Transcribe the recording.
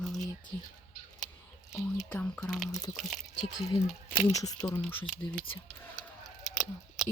Який. Ой, там кораловий такий, тільки він в іншу сторону щось дивиться. Так.